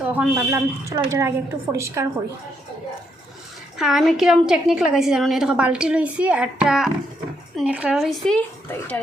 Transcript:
তখন ভাবলাম চলো এটার আগে একটু পরিষ্কার করি। হ্যাঁ, আমি কিরম টেকনিক লাগাইছি জানো না? দেখো, বালতি লইছি, একটা নেকড়া লইছি, তো এটা।